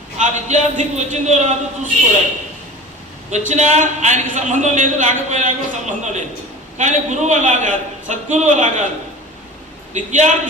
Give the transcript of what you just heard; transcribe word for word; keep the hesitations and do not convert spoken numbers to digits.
ఆ విద్యార్థికి వచ్చిందో రాదో చూసుకోవడానికి. వచ్చినా ఆయనకి సంబంధం లేదు, రాకపోయినా కూడా సంబంధం లేదు. కానీ గురువు అలా కాదు, సద్గురువు అలా కాదు. విద్యార్థి.